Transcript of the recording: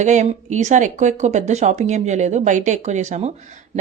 ఈసారి ఎక్కువ ఎక్కువ పెద్ద షాపింగ్ ఏం చేయలేదు, బయటే ఎక్కువ చేసాము.